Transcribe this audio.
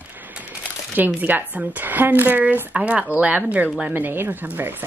Jamesy got some tenders. I got lavender lemonade, which I'm very excited.